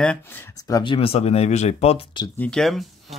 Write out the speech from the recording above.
Sprawdzimy sobie najwyżej pod czytnikiem.